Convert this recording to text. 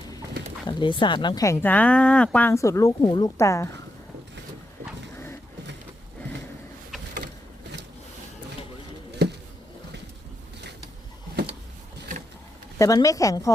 ทะเลสาบน้ำแข็งจ้า กว้างสุดลูกหูลูกตา แต่มันไม่แข็งพอ